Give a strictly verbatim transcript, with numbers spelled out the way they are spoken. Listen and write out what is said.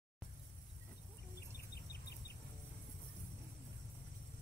(no speech)